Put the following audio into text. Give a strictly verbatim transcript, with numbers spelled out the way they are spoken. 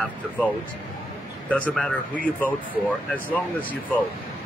Have to vote. Doesn't matter who you vote for, as long as you vote.